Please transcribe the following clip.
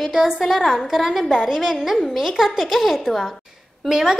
Computers වල රන් කරන්න බැරි වෙන්න මේකත් එක හේතුවක්. මේ වගේ.